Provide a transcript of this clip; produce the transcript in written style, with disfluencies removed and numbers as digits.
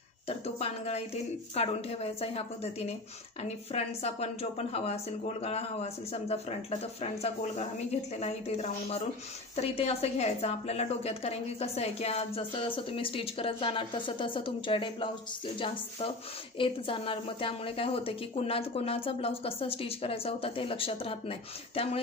तर तो पानगळा इथे काढून ठेवायचा ह्या पद्धतीने. आणि फ्रंटचा पण जो पण हवा असेल, गोल गळा हवा असेल समजा फ्रंटला, तर फ्रंटचा गोल गळा मी घेतलेला आहे इथे राऊंड मारून. तर इथे असं घ्यायचं आपल्याला डोक्यात, कारण की कसं आहे की आज जसं जसं तुम्ही स्टिच करत जाणार तसं तसं तुमच्याकडे ब्लाऊज जास्त येत जाणार. मग त्यामुळे काय होतं की कोणाचा ब्लाऊज कसा स्टिच करायचा होता ते लक्षात राहत नाही. त्यामुळे.